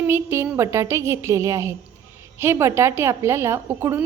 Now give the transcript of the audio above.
मी 3 बटाटे घेतलेले आहेत. हे बटाटे आपल्याला उकडून.